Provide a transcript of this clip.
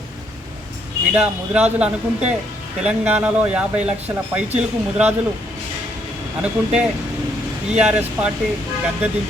బిడ్డ ముదిరాజులు అనుకుంటే తెలంగాణలో 50 లక్షల పైచిలుకు ముదిరాజులు అనుకుంటే టీఆర్ఎస్ పార్టీ గద్దె.